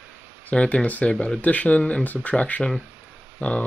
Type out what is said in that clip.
Is there anything to say about addition and subtraction?